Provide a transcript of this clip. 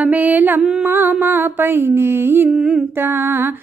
మేలమ్మ మా పైనే ఇంత.